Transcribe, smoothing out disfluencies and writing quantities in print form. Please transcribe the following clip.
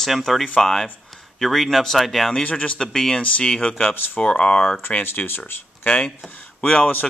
SM35. You're reading upside down. These are just the BNC hookups for our transducers. Okay? We always hook